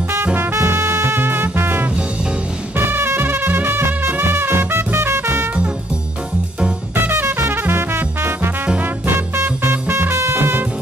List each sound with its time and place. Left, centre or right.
0.2 s music: right
0.5 s music: right
7.0 s music: right
7.2 s music: right
7.6 s music: right